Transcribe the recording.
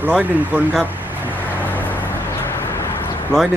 101 คนครับ101